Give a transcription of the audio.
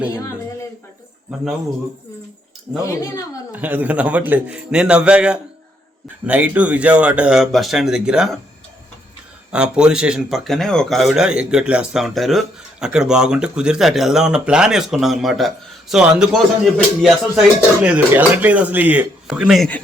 ఏం అడగలేదు పట్టు. మరి నవ్వు నవ్వు. అదిగో నవ్వట్లేదు, నేను నవ్వాగా. Night Vijayawada bus stand దగ్గర ఆ పోలీస్ స్టేషన్ పక్కనే ఒక ఆవిడ ఎగ్గట్లు వేస్తూ ఉంటారు. అక్కడ బాగుంటే కుదిరితే అటు వెళ్దాం అన్న ప్లాన్ వేసుకున్నాం అనమాట. సో అందుకోసం చెప్పేసి ఈ అసలు సహించట్లేదు, వెళ్ళట్లేదు అసలు.